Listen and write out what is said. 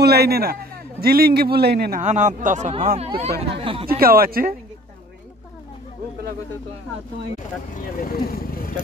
Line ena, jiling ge bu line ena, hana hanta sa, hanta sa. Chika wache?